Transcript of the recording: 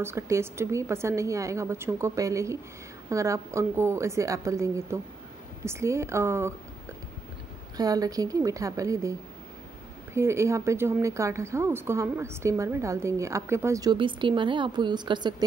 उसका टेस्ट भी पसंद नहीं आएगा बच्चों को पहले ही, अगर आप उनको ऐसे एप्पल देंगे तो। इसलिए ख्याल रखें कि मीठा एप्पल ही दें। फिर यहाँ पे जो हमने काटा था उसको हम स्टीमर में डाल देंगे। आपके पास जो भी स्टीमर है आप वो यूज़ कर सकते।